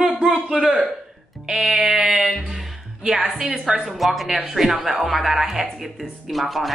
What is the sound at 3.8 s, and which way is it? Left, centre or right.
Speech, centre.